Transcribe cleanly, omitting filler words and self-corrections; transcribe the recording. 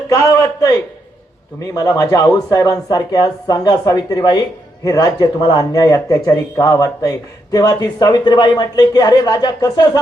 का वाटतंय? तुम्ही मला माझ्या आऊसाहेबांसारख्या सांगा सावित्रीबाई, हे राज्य तुम्हाला अन्याय अत्याचारी का वाटतंय? तेव्हा ती सावित्रीबाई म्हटले की अरे राजा, कसं?